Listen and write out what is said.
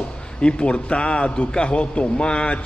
importado, carro automático.